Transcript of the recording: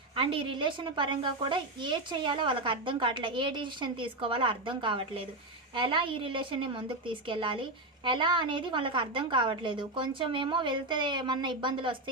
And ఈ relation పరంగా కూడా ఏ చేయాలో వాళ్ళకి అర్థం కావట్లేదు, ఏ డిసిషన్ తీసుకోవాలో అర్థం కావట్లేదు, ఎలా ఈ రిలేషన్ని ముందుకు తీసుకెళ్ళాలి ఎలా అనేది వాళ్ళకి అర్థం కావట్లేదు. కొంచెం ఏమో వెళ్తే ఏమన్నా ఇబ్బందులు వస్తాయి.